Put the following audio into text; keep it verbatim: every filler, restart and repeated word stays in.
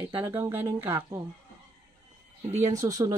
Ay talagang ganun ka ako. Hindi yan susunod.